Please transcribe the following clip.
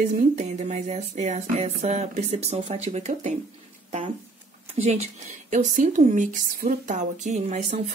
Me entendem, mas é essa percepção olfativa que eu tenho, tá? Gente, eu sinto um mix frutal aqui, mas são